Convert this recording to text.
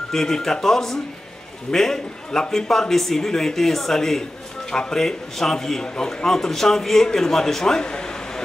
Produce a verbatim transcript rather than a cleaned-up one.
deux mille quatorze, mais la plupart des cellules ont été installées après janvier. Donc entre janvier et le mois de juin.